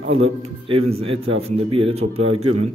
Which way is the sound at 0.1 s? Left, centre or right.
Right.